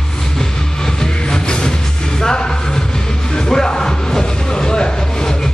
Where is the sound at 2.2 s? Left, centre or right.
Centre.